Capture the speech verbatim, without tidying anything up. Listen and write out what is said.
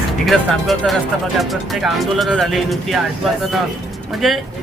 इकडे सापगावचा रस्ता बघा, प्रत्येक आंदोलनं झाली, नुसती आश्वासनं म्हणजे.